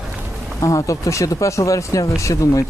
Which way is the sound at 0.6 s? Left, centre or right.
Left.